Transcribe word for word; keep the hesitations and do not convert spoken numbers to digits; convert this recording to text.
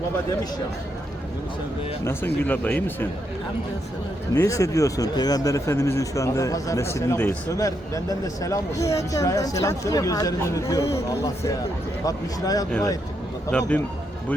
Baba demiş ya. Yunus Emre'ye. Nasılsın Gül abla, iyi misin? Ne hissediyorsun? Peygamber Efendimizin şu anda Adapazarı'na selam. mescidindeyiz. Ömer benden de selam olsun. Büşra'ya selam söyle, gözlerinden öpüyorum onu. Allah ya. Bak Büşra'ya dua Evet. ettik burada, tamam mı? Rabbim bu